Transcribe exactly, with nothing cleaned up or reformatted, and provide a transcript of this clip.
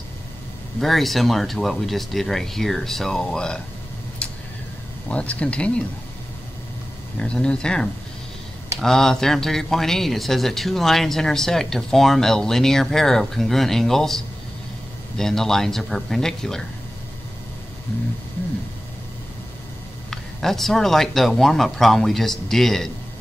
Very similar to what we just did right here. So uh, let's continue. Here's a new theorem. Uh, theorem three point eight, it says that two lines intersect to form a linear pair of congruent angles, then the lines are perpendicular. Mm-hmm. That's sort of like the warm-up problem we just did.